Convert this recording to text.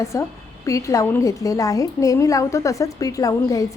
असं पीठ लावून घेतलेलं आहे. नेहमी लावतो तसंच पीठ लावून घ्यायचं.